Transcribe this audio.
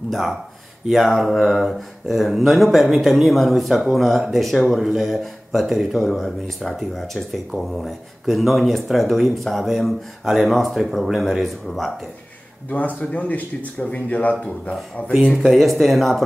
Da. Iar noi nu permitem nimănui să pună deșeurile pe teritoriul administrativ acestei comune, când noi ne străduim să avem ale noastre probleme rezolvate. Dumneavoastră, de unde știți că vin de la Turda? Fiindcă este în